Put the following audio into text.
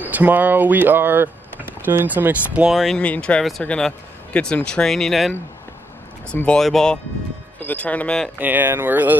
Tomorrow we are doing some exploring. Me and Travis are gonna get some training in, some volleyball for the tournament, and we're